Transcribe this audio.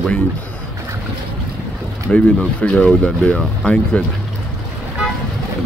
Waves. Maybe they'll figure out that they are anchored.